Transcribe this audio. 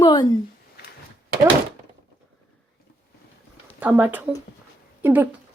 만 여러분, 단발총 임팩.